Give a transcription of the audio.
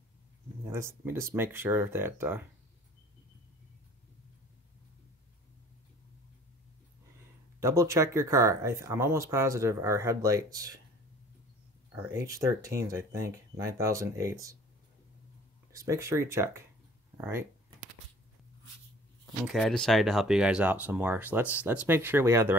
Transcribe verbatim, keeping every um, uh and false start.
Yeah, let's, let me just make sure that, uh, double check your car. I, I'm almost positive our headlights are H thirteens, I think, nine thousand eights. Just make sure you check. All right. Okay, I decided to help you guys out some more. So let's, let's make sure we have the